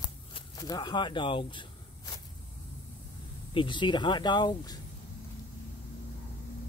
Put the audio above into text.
We got hot dogs. Did you see the hot dogs?